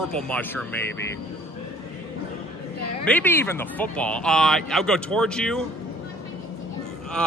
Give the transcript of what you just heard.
Purple mushroom, maybe. There? Maybe even the football. I'll go towards you.